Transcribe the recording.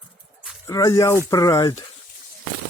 Роял Прайд.